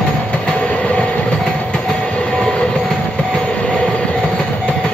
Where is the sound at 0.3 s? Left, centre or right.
Centre.